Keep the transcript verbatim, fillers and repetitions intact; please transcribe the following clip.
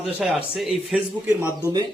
মাদ্রাসায় আসছে এই ফেসবুকের মাধ্যমে।